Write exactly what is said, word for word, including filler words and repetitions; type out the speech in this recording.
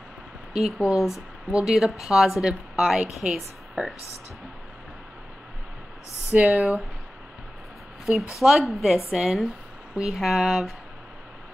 Equals, we'll do the positive I case first. So if we plug this in, we have